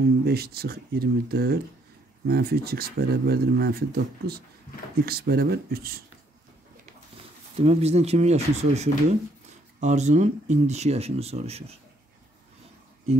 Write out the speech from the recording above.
15 çıx 24, mənfi 3x bərabərdir mənfi 9, x bərabər 3. Demək, bizdən kimin yaşını soruşurdu? Arzunun indiki yaşını soruşur.